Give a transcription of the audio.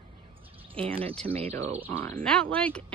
And a tomato on that leg.